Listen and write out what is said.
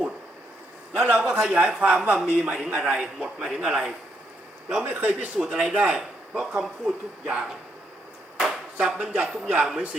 ด แล้วเราก็ขยายความว่ามีหมายถึงอะไร หมดหมายถึงอะไร เราไม่เคยพิสูจน์อะไรได้ เพราะคำพูดทุกอย่าง ศัพท์บัญญัติทุกอย่างเหมือน